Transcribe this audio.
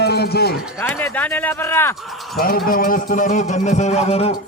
నుంచి సారథ్యం వహిస్తున్నారు గన్నె సాయిబాబు గారు.